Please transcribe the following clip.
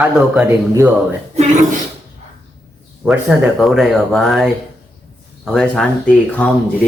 આદો કરીને ગયો. હવે વરસાદે કવરાયો ભાઈ, હવે શાંતિ ખમ.